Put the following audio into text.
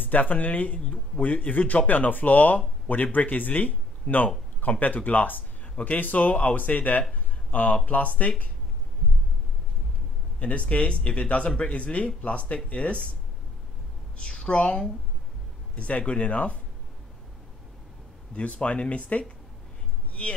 Definitely, if you drop it on the floor, would it break easily? No, compared to glass. Okay, so I would say that plastic, in this case, if it doesn't break easily, plastic is strong. Is that good enough? Do you spot any mistake?